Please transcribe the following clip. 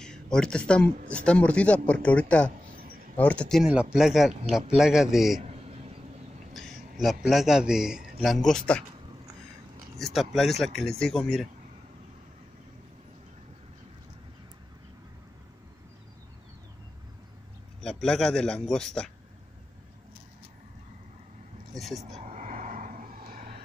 Ahorita está mordida porque ahorita tiene la plaga de langosta. Esta plaga es la que les digo, miren. La plaga de langosta es esta.